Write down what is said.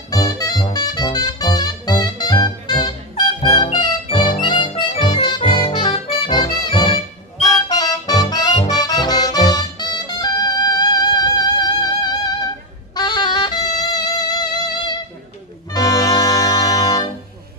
(no speech)